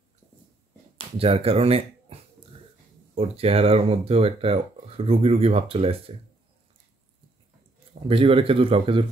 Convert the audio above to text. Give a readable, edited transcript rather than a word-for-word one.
যার কারণে ওর চেহারার মধ্যেও একটা রুগী রুগী ভাব চলে আসছে। বেশি করে খেজুর খাও, খেজুর।